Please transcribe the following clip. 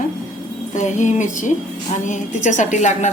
तर ही मिरची आणि तिच्यासाठी लागणार.